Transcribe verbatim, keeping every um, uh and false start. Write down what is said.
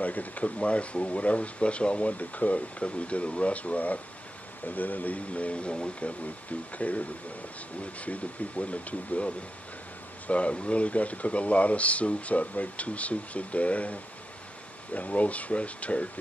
I get to cook my food, whatever special I wanted to cook, because we did a restaurant. And then in the evenings and weekends, we'd do catered events. We'd feed the people in the two buildings. So I really got to cook a lot of soups. I'd make two soups a day and roast fresh turkey.